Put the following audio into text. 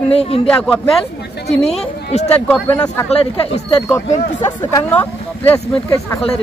India government chini state government no saklai rikha, state government kisa swkangno press meet khe saklai.